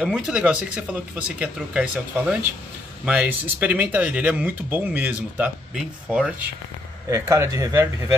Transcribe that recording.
É muito legal, eu sei que você falou que você quer trocar esse alto-falante, mas experimenta ele, ele é muito bom mesmo, tá? Bem forte. É, cara de reverb, reverb.